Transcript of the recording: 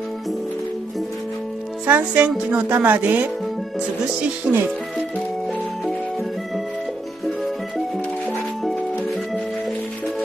3センチの玉で潰しひねり。